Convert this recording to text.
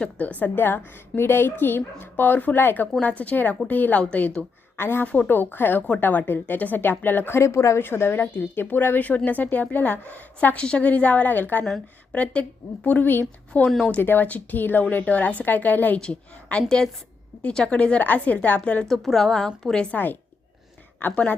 शकतं. सध्या मीडिया इतकी पॉवरफुल आहे का कुणाचा चेहरा कुठेही लावता येतो आणि हा फोटो खोटा वाटेल. त्याच्यासाठी आपल्याला खरे पुरावे शोधावे लागतील. ते पुरावे शोधण्यासाठी आपल्याला साक्षीच्या घरी जावं लागेल, कारण प्रत्येक पूर्वी फोन नव्हते तेव्हा चिठ्ठी, लव्ह लेटर असं काय काय लिहायचे आणि तेच तिच्याकडे जर असेल तर आपल्याला तो पुरावा पुरेसा आहे. आपण.